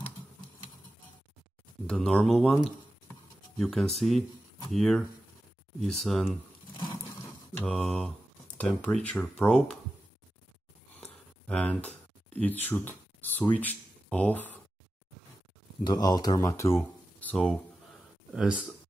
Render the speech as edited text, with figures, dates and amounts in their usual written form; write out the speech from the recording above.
The normal one, you can see here is an temperature probe, and it should switch off the Altherma 2. So as